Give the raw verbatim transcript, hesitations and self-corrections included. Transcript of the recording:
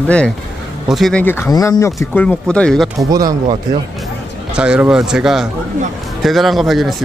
근데 어떻게 된 게 강남역 뒷골목보다 여기가 더 번화한 것 같아요. 자, 여러분, 제가 대단한 거 발견했습니다.